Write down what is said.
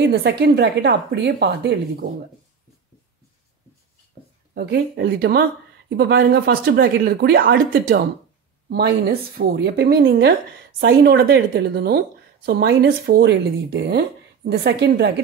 இந்த செகண்ட் ப்ராக்கெட்டை அப்படியே பார்த்து எழுதிக்கோங்க. ஓகே, எழுதிட்டோமா? இப்போ பாருங்க, ஃபர்ஸ்ட் ப்ராக்கெட்டில் இருக்கக்கூடிய அடுத்த டேர்ம் -4. எப்பயுமே நீங்கள் சைனோட தான் எடுத்து எழுதணும். ஸோ -4 எழுதிட்டு இந்த செகண்ட் ப்ராக்கெட்.